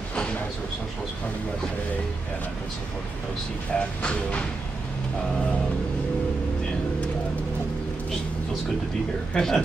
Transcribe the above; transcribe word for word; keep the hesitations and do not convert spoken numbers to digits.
Organizer of Socialist Party U S A, and I've done some work with O C P A C too. Um, and uh, just feels good to be here.